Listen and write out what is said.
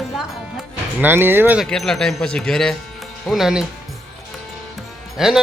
નાની આવ્યા છે કેટલા ટાઈમ પછી ઘરે? હું નાની, હે?